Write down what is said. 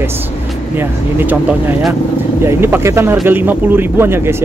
Guys. Ya, ini contohnya ya. Ya, ini paketan harga 50 ribuan ya guys ya.